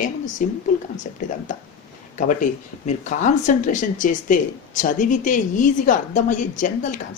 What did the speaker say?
ఏముంది, simple concept ఇదంతా. కాబట్టి మీరు కాన్సన్ట్రేషన్ చేస్తే, చదివితే ఈజీగా అర్థమయ్యే జనరల్ కాన్సెప్ట్.